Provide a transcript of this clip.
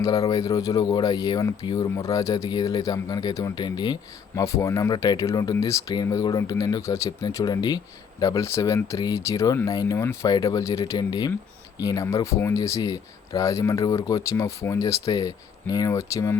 365 రోజులు కూడా A1 pure Murrah జాతి గేదెలు అయితే అమ్మకానికి అయితే ఉంటాయండి. మా phone number title ఉంటుంది, స్క్రీన్ మీద కూడా ఉంటుందండి. ఒకసారి చెప్తున్నాను చూడండి, 7730915008 అండి. ఈ నెంబర్కి ఫోన్ చేసి రాజమండ్రి వరకు వచ్చి మాకు ఫోన్ చేస్తే నేను వచ్చి మిమ్మల్ని.